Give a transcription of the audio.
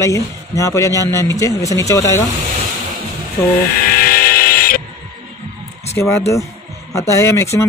ही है, यहाँ पर या नीचे, वैसे नीचे बताएगा। तो इसके बाद आता है मैक्सिमम।